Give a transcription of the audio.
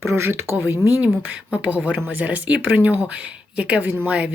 Прожитковий мінімум. Ми поговоримо зараз і про нього, яке він має.